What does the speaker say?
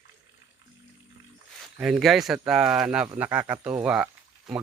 Ayun guys, at nakakatuwa.